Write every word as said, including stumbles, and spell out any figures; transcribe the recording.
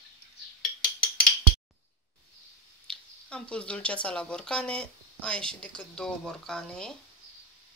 Am pus dulceața la borcane, a ieșit decât două borcane.